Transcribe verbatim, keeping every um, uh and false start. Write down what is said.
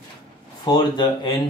For the n.